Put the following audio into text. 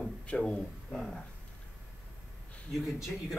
You could.